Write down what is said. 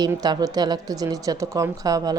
তারপর তেলাক্ত জিনিস যত কম খাওয়া ভালো।